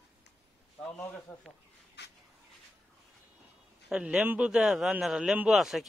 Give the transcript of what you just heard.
লেম্বু দেখা যায় না, লেম্বু আছে।